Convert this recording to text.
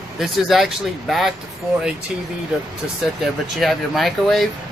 This is actually backed for a TV to sit there, but you have your microwave.